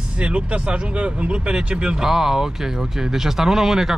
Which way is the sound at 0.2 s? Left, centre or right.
Right.